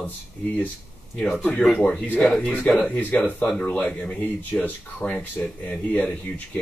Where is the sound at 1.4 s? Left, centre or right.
Left.